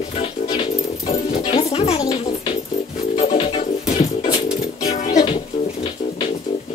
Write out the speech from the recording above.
Du musst dich langsamer bewegen, Alex.